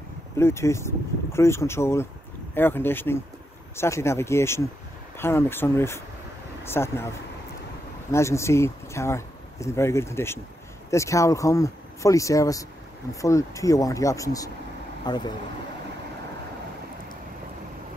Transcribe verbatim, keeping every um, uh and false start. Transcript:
Bluetooth, cruise control, air conditioning, satellite navigation, panoramic sunroof, sat nav. And as you can see, the car is in very good condition. This car will come fully serviced and full two-year warranty options are available.